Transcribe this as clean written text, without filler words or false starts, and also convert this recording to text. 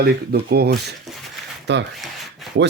До когось. Так. Ось.